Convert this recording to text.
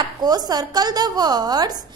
आपको circle the words.